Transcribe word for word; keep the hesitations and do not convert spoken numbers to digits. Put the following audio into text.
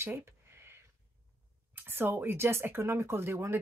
Shape. So it's just economical. They wanted.